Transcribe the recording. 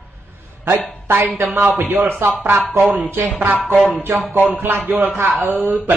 ហើយតែងតែមកពយល់សពប្រាប់កូនចេះប្រាប់កូនចុះកូនខ្លះយល់ថាអើយ។